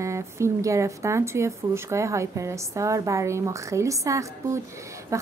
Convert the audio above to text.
فیلم گرفتن توی فروشگاه هایپراستار برای ما خیلی سخت بود. به.